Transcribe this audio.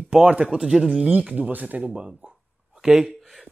Importa é quanto dinheiro líquido você tem no banco, ok?